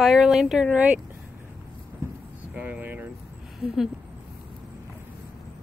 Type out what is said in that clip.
Fire lantern, right? Sky lantern.